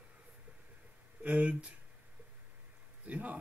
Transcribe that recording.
And yeah,